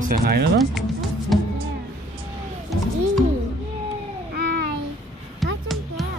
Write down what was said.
Say hi to them? Hi. What's in there?